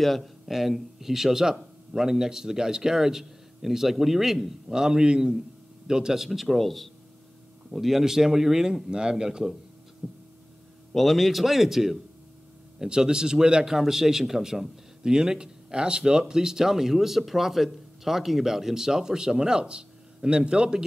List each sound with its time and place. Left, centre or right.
0.0 s a man's voice: centre
6.2 s a man's voice: centre
10.0 s a sound: centre
10.9 s a man's voice: centre; by 20.8 s right